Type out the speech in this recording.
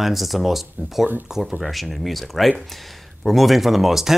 It's the most important chord progression in music, right? We're moving from the most